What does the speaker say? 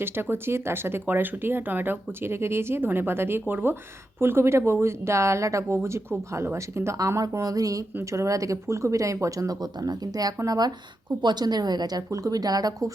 চেষ্টা করছি। তার সাথে কড়াইশুঁটি আর টমেটো কুচিয়ে রেখে দিয়েছি, ধনে পাতা দিয়ে করব। ফুলকপিটা ডালনাটা প্রভুজি খুব ভালোবাসে, কিন্তু আমার কোনোদিনই ছোটোবেলা থেকে ফুলকপিটা আমি পছন্দ করতাম না, কিন্তু এখন আবার খুব পছন্দের হয়ে গেছে। আর ফুলকপির ডালনাটা খুব।